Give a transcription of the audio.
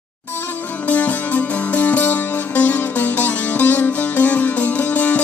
(no speech)